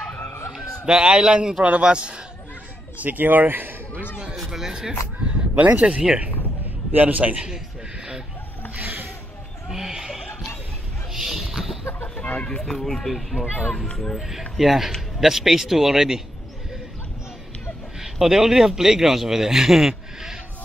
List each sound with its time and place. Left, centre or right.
0.8 s a man's voice: centre
3.0 s a man's voice: right
4.5 s a man's voice: centre
5.2 s speech: right
6.9 s a man's voice: right
8.7 s a sound: right
9.7 s a sound: centre
12.2 s speech: left
12.6 s speech: centre
13.8 s speech: centre
14.6 s a man's voice: centre
18.0 s a man's voice: centre